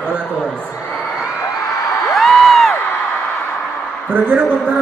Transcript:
Hola a todas. Pero quiero contar.